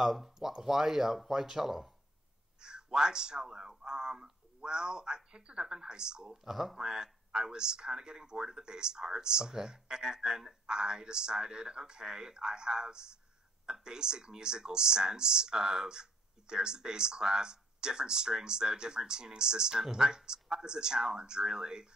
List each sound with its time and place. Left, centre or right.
0.0 s speech: centre
2.6 s speech: right
6.5 s speech: centre
6.8 s speech: right